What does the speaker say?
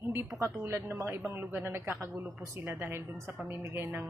Hindi po katulad ng mga ibang lugar na nagkakagulo po sila dahil dun sa pamimigay ng